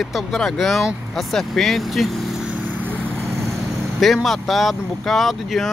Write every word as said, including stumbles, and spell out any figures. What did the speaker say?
O dragão, a serpente, ter matado um bocado de